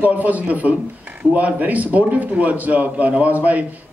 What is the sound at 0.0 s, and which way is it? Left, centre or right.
A man's voice, right.